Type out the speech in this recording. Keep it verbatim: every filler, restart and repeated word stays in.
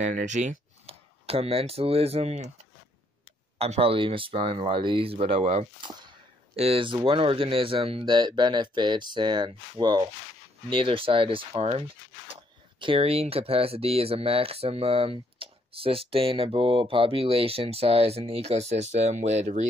Energy. Commensalism, I'm probably misspelling a lot of these, but oh well, is one organism that benefits and, well, neither side is harmed. Carrying capacity is a maximum sustainable population size and ecosystem with